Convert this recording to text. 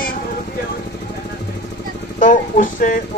तो उससे।